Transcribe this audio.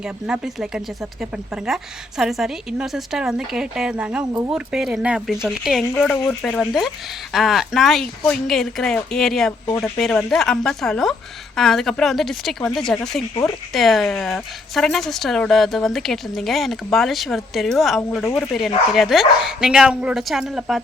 அப்படின்னா please like and subscribe பண்ணி பாருங்கள். சாரி, இன்னொரு சிஸ்டர் வந்து கேட்டே இருந்தாங்க, உங்கள் ஊர் பேர் என்ன அப்படின்னு சொல்லிட்டு. எங்களோட ஊர் பேர் வந்து நான் இப்போ இங்கே இருக்கிற ஏரியாவோட பேர் வந்து அம்பசாலோ. அதுக்கப்புறம் வந்து டிஸ்ட்ரிக் வந்து ஜெகசிங்பூர். சரண்யா சிஸ்டரோட இது வந்து கேட்டிருந்தீங்க. எனக்கு பாலேஸ்வர் தெரியும், அவங்களோட ஊர் பேர் எனக்கு தெரியாது. நீங்கள் அவங்களோட சேனலில் பார்த்து.